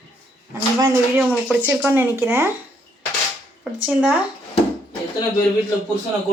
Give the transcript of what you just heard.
கண்டிப்பாக இந்த வீடியோ உங்களுக்கு பிடிச்சிருக்கோன்னு நினைக்கிறேன். பிடிச்சிருந்தா எத்தனை பேர் வீட்டில் புருஷனை?